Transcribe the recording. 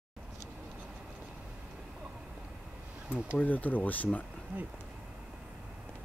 もうこれで取れおしまい。はい。